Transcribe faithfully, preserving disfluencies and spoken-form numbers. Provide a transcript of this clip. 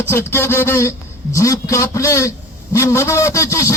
चटके देणे, जीभ कापणे ही मनुवादाची.